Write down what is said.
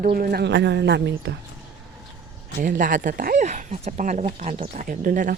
Dulo ng ano na namin to. Ayan, lakad na tayo. Nasa pangalawang kanto tayo. Doon na lang.